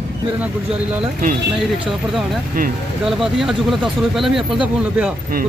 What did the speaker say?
मेरा नाम गुलजारी लाल ऐ, में ई रिक्शा दा प्रधान ऐ। गल्लबात इ'यां, अज्ज कोला 10 रोज पैह्लें मिगी एप्पल दा फोन लब्भेआ हा।